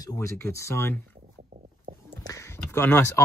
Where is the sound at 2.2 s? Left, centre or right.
Centre.